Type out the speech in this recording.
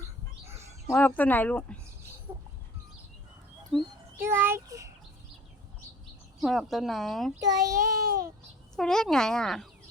หวยออกตัวไหนลูก ตัว หวยออกตัวไหน ตัวเล็ก ตัวเลขไหนอ่ะ?